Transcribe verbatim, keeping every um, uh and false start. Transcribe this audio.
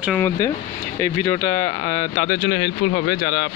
মধ্যে এই ভিডিওটা তাদের জন্য হেল্পফুল হবে যারা।